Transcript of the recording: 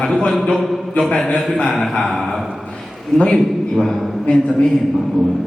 ทุกคนยกแบนเนอร์ขึ้นมานะครับ ต้องอยู่ดีวะไม่งั้นจะไม่เห็นฝั่งนู้น